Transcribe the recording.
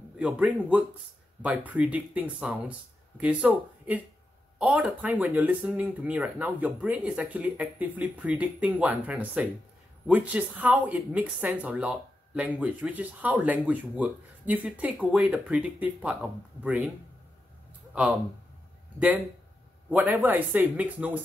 Your brain works by predicting sounds. Okay, so it all the time when you're listening to me right now, your brain is actually actively predicting what I'm trying to say, which is how it makes sense of language, which is how language works. If you take away the predictive part of brain, then whatever I say makes no